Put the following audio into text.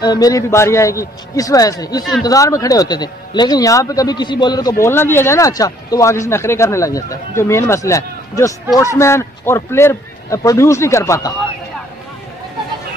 मेरी भी बारी आएगी, इस वजह से इस इंतज़ार में खड़े होते थे। लेकिन यहाँ पे कभी किसी बॉलर को बॉल ना दिया जाए ना अच्छा, तो वो आगे से नखरे करने लग जाता है। जो मेन मसला है, जो स्पोर्ट्समैन और प्लेयर प्रोड्यूस नहीं कर पाता।